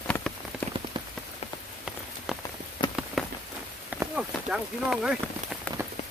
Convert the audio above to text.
โอ้ จังพี่น้องเอ้ย